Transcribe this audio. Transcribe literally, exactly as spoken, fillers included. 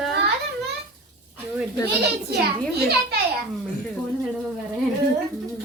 Phone തേടുമ്പോ പറയാൻ.